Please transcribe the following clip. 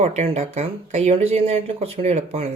ഓട്ട ഉണ്ടാക്കാം. കൈകൊണ്ട് ചെയ്യുന്നതായിട്ടും കുറച്ചുകൂടി എളുപ്പമാണ്.